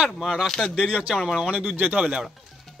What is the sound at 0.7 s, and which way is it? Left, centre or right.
Speech, centre.